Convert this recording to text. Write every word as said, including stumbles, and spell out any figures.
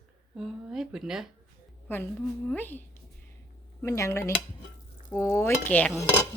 โอ้ยผุนเด้อ ผุนโอ้ย มันหยังล่ะนี่ โอ้ยแกง